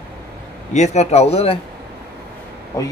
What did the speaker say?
ये इसका ट्राउज़र है और।